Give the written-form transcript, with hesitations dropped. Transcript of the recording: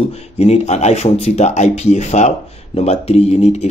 You need an iPhone Twitter IPA file. Number three, you need a